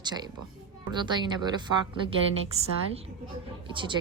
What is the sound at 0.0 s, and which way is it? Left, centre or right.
A woman's voice, centre.